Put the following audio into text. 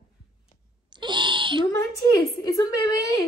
No manches, es un bebé.